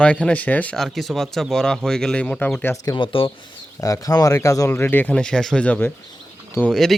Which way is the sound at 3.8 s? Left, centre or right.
Left.